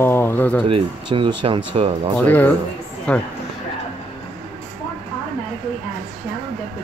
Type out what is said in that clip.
哦，对对。这里进入相册，然后这个，对。 Spark automatically adds shallow depth.